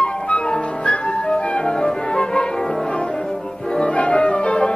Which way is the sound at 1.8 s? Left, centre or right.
Left.